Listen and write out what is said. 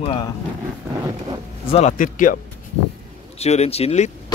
Rất là tiết kiệm, chưa đến 9 lít.